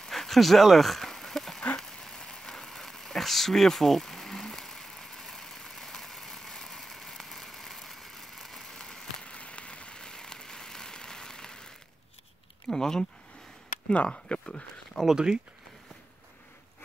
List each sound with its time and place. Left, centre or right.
0.1 s a sound: centre
13.8 s speech: left
15.0 s speech: centre